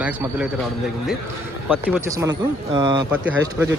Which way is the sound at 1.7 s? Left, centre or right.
Centre.